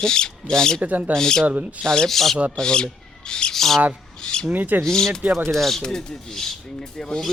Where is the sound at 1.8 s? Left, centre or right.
Centre.